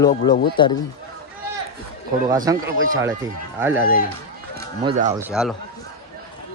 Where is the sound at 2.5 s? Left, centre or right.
Centre.